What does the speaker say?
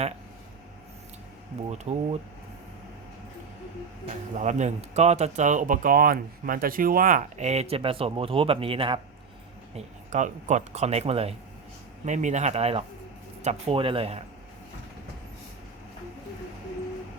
บลูทูธ รอแป๊บหนึ่งก็จะเจออุปกรณ์ มันจะชื่อว่า A780 Bluetooth แบบนี้นะครับ นี่ก็กด connect มาเลย ไม่มีรหัสอะไรหรอก จับคู่ได้เลยฮะ